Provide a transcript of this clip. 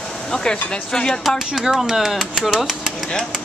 Okay, so you add powdered sugar on the churros. Yeah.